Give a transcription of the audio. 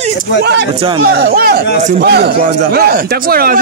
Achana. Simpige kwanza. Nitakuwa na.